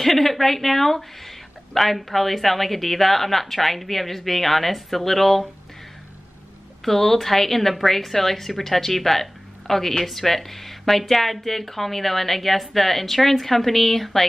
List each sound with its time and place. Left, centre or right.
0.0 s a woman's voice: centre
6.8 s a woman's voice: centre